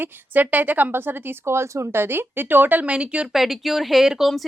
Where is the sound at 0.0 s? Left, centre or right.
Right.